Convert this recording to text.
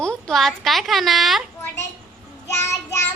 तू आज काय खाणार?